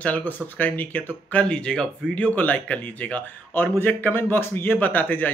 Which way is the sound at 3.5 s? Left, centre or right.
Left.